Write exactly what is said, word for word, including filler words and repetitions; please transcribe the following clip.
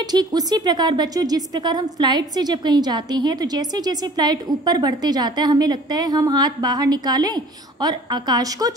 ठीक उसी प्रकार बच्चों, जिस प्रकार हम फ्लाइट से जब कहीं जाते हैं तो जैसे जैसे फ्लाइट ऊपर बढ़ते जाता है हमें लगता है हम हाथ बाहर निकालें और आकाश को।